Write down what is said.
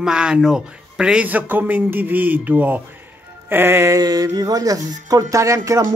Umano preso come individuo. Vi voglio ascoltare anche la